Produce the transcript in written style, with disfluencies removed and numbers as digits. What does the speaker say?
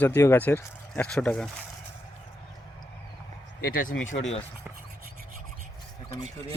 জাতীয় গাছের 100 টাকা। এটা আছে মিশরীয় আছে, এটা মিশরীয়।